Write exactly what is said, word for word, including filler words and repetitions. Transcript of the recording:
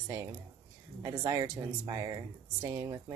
Same. I desire to inspire, staying with my